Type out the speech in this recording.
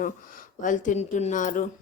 వాళ్ళు తింటున్నారు.